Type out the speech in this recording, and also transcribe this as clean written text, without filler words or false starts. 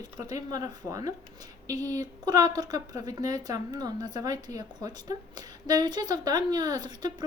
Крутий марафон. І кураторка, провідниця, ну, називайте як хочете, даючи завдання, завжди.